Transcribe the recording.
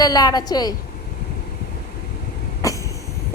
എല്ലാം അടച്ചു പോയി.